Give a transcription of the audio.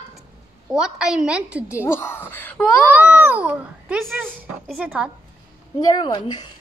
What I meant to do. Whoa! This is it hot? Hindi naman.